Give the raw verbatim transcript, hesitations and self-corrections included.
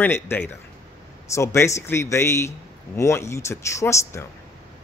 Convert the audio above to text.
Printed data. So basically they want you to trust them.